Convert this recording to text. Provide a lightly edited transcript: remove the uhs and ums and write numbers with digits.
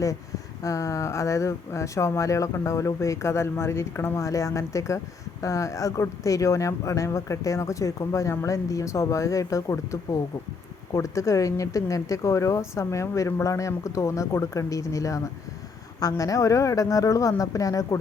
അതായത് ഷോമാലകളൊക്കെ ഉണ്ടാവുമല്ലോ, ഉപയോഗിക്കാതെ അൽമാരയിലിരിക്കണ മാല, അങ്ങനത്തെയൊക്കെ അത് തരുമോ, ഞാൻ പണയം വെക്കട്ടെ എന്നൊക്കെ ചോദിക്കുമ്പോൾ നമ്മളെന്ത് ചെയ്യും, സ്വാഭാവികമായിട്ടും അത് കൊടുത്തു പോകും. കൊടുത്തു കഴിഞ്ഞിട്ട് ഇങ്ങനത്തെയൊക്കെ ഓരോ സമയം വരുമ്പോഴാണ് നമുക്ക് തോന്നുക കൊടുക്കേണ്ടിയിരുന്നില്ല എന്ന്. അങ്ങനെ ഓരോ ഇടങ്ങേറുകൾ വന്നപ്പോൾ ഞാനത്.